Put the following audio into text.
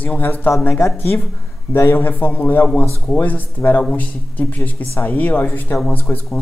Um resultado negativo. Daí eu reformulei algumas coisas, tiveram alguns tipos que saíram, ajustei algumas coisas com